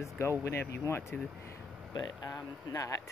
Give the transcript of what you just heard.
Just go whenever you want to, but I'm not.